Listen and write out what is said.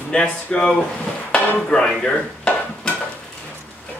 Nesco food grinder.